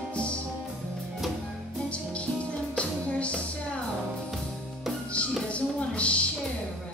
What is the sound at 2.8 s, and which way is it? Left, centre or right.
Music, left.